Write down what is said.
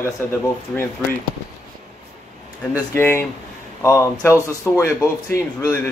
Like I said, they're both 3-3. And this game tells the story of both teams, really.